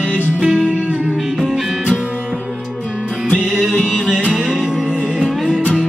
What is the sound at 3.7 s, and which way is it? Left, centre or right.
Music, centre.